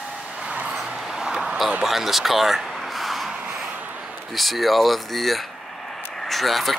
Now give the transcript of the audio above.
Oh, behind this car. Do you see all of the traffic?